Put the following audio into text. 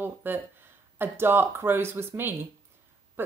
Thought that a dark rose was me. But